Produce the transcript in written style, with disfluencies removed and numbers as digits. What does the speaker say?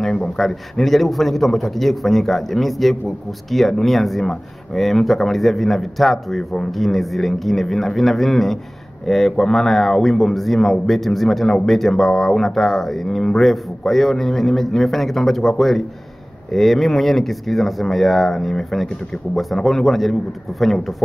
Wimbo mkali. Nilijaribu kufanya kitu ambacho hakijai kufanyika. Mimi sijai kusikia dunia nzima mtu akamalizia vina vitatu hivyo, ngine zile ngine vina vinne, kwa maana ya wimbo mzima, ubeti mzima, tena ubeti ambao hauna hata ni mrefu. Kwa hiyo nimefanya kitu ambacho kwa kweli mimi mwenyewe nikisikiliza nasema ya nimefanya kitu kikubwa sana. Kwa hiyo nilikuwa najaribu kufanya utofauti.